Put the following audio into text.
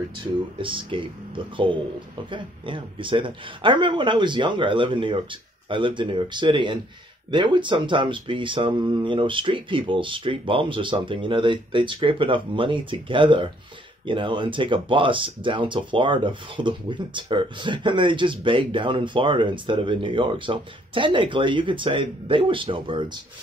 To escape the cold. Okay, yeah, we could say that. I remember when I was younger, I lived in New York City, and there would sometimes be some, street people, street bums or something. You know, they'd scrape enough money together, and take a bus down to Florida for the winter. And they just beg down in Florida instead of in New York. So technically, you could say they were snowbirds.